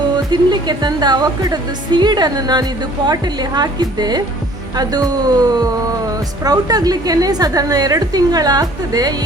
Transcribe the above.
ತಿನ್ನಲಿಕ್ಕೆ ತಂದ ಅವಕಡದ್ದು ಸೀಡನ್ನು ನಾನಿದು ಪಾಟಲ್ಲಿ ಹಾಕಿದ್ದೆ. ಅದು ಸ್ಪ್ರೌಟ್ ಆಗಲಿಕ್ಕೇನೆ ಸಾಧಾರಣ 2 ತಿಂಗಳಾಗ್ತದೆ.